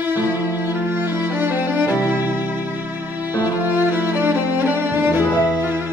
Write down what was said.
(no speech)